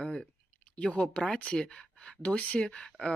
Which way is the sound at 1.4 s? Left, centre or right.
Centre.